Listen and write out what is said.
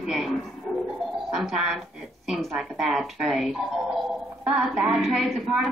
Games. Sometimes it seems like a bad trade. But bad trades are part of